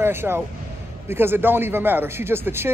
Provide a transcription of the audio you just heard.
Crash out because it don't even matter. She just a chick.